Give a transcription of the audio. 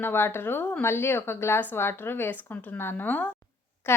Water మళ్ళీ ఒక glass water వేసుకుంటున్నాను.